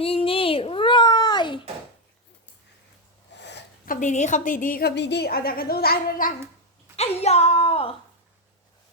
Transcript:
นี่นี่รอย ขับดีๆขับดีๆขับดีๆเอาจากกันดูได้ได้ไอ้ยอ